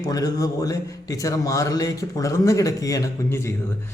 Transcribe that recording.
പുണരുന്നത് പോലെ ടീച്ചറെ മാറിലേക്ക് പുണർന്ന് കിടക്കുകയാണ് കുഞ്ഞ് ചെയ്തത്.